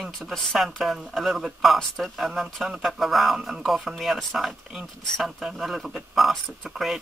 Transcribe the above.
Into the center and a little bit past it, and then turn the petal around and go from the other side into the center and a little bit past it to create